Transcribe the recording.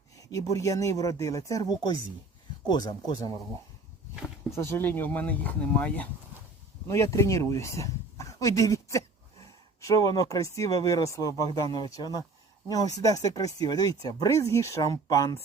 І бур'яни вродили. Це рву козі. Козам, козам рву. К сожалению, в мене їх немає. Ну, я тренуюся. Ви дивіться, що воно красиве виросло у Богдановича. В нього завжди все красиво. Дивіться, бризги шампанського.